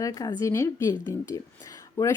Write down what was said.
কাজিনের বিয়ের দিনটি। ওরা।